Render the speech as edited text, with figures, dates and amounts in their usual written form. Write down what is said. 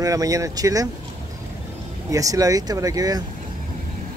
De la mañana en Chile. Y así la vista para que vean.